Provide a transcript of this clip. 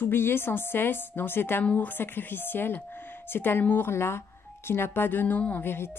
S'oublier sans cesse dans cet amour sacrificiel, cet amour-là qui n'a pas de nom en vérité.